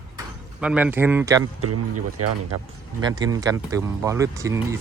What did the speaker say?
มันแมนทินกันตรึมอยู่แถวนี้ครับแมนทินกันตึมบ่หรือทินอี